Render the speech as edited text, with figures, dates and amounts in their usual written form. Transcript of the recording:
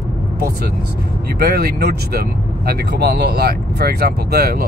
Buttons. You barely nudge them and they come on. Look, like, for example, there, look.